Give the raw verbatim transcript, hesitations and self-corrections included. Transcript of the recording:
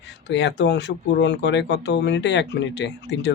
তো এত অংশ পূরণ করে কত মিনিটে? এক মিনিটে। তিনটে।